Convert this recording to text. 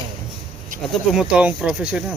Atau pemotong profesional.